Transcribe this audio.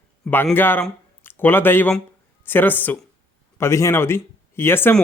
బంగారం, కులదైవం శిరస్సు. 15వది యశము.